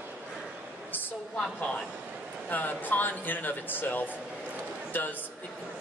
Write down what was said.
So why PON? PON in and of itself does.